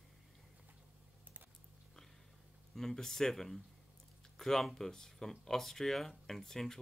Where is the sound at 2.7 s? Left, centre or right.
Centre.